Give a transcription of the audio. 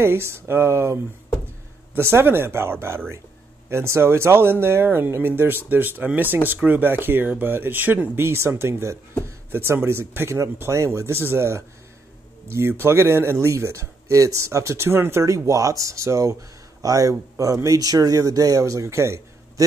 Case, the 7 amp hour battery. And so it's all in there, and I mean, there's I'm missing a screw back here, but it shouldn't be something that somebody's like picking up and playing with. This is you plug it in and leave it. It's up to 230 watts. So I made sure the other day, I was like, okay,